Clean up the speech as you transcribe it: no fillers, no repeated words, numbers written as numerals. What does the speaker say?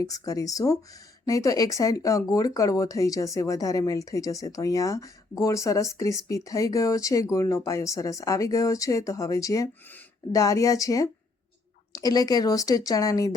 Mix કરીશું, નહીં તો એક સાઈડ ગોળ કડવો થઈ જશે, વધારે મેલ્ટ થઈ જશે. તો અહીંયા ગોળ સરસ ક્રિસ્પી થઈ ગયો છે, ગોળનો પાયો સરસ આવી ગયો છે. તો હવે જે ડાળિયા છે, એટલે કે રોસ્ટેડ ચણાની.